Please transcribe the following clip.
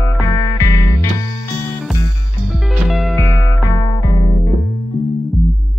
(no speech)